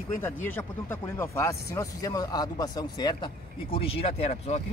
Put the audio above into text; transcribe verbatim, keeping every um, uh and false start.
cinquenta dias já podemos estar colhendo alface, se nós fizermos a adubação certa e corrigir a terra, pessoal. Aqui.